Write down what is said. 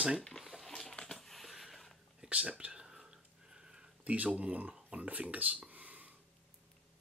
Same, except these are worn on the fingers.